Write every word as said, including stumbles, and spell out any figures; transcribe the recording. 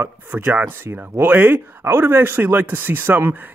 For John Cena? Well, A, I would have actually liked to see something.